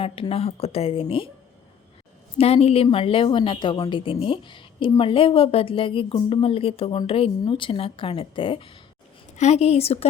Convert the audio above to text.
ನಾಟನ್ನು ಹಾಕ್ಕೋತಾ ಇದ್ದೀನಿ. ನಾನಿಲ್ಲಿ ಮಳ್ಳೆ ಹೂವನ್ನು ತೊಗೊಂಡಿದ್ದೀನಿ. ಈ ಮಳ್ಳೆ ಹೂವು ಬದಲಾಗಿ ಗುಂಡು ಮಲ್ಲಿಗೆ ತೊಗೊಂಡ್ರೆ ಇನ್ನೂ ಚೆನ್ನಾಗಿ ಕಾಣುತ್ತೆ. ಹಾಗೆ ಈ ಸುಕ್ಕ.